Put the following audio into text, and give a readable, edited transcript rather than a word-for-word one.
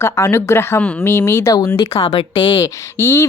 అనుగ్రహం మీ మీద ఉంది కాబట్టే ఈ.